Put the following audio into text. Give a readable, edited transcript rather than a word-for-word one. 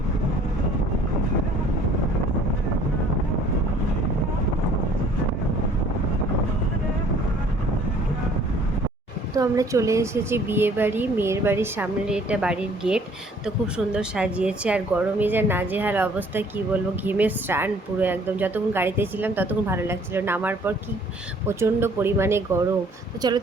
তো আমরা চলে এসেছি বিয়ে বাড়ি, মেয়ের বাড়ির সামনের এটা বাড়ির গেট। তো খুব সুন্দর সাজিয়েছে। আর গরমে যা নাজেহাল অবস্থা কি বলবো, ঘেমে স্নান পুরো একদম। যতক্ষণ গাড়িতে ছিলাম ততক্ষণ ভালো লাগছিল, নামার পর কি প্রচণ্ড পরিমাণে গরম। তো চলো।